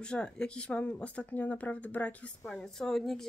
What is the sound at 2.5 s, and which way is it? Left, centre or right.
Speech, centre.